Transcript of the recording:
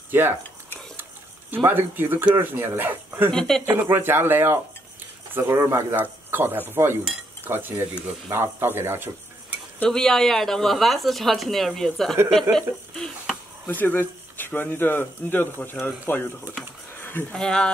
姐，就把这个饼子烤20年的了，就那会儿家来啊，之后二妈给咱烤的不放油，烤起来这个拿倒给俩吃。都不一样样的，我爸是常吃那个饼子。那现在吃出你这的好吃还是放油的好吃？哎呀。